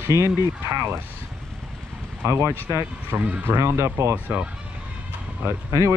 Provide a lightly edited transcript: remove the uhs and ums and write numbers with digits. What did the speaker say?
Candy Palace. I watched that from the ground up also. But anyway,